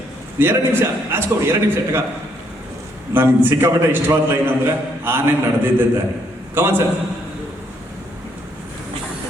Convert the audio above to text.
2 ನಿಮಿಷ ನಾಚ್ಕೊಬಿಡಿ, 2 ನಿಮಿಷ ಟಕ. ನನ್ಗೆ ಸಿಕ್ಕಾಪಟ್ಟೆ ಇಷ್ಟವಾದ ಲೈನ್ ಅಂದ್ರೆ ಆನೆ ನಡೆದಿದ್ದೆ ದಾರಿ. Come on sir.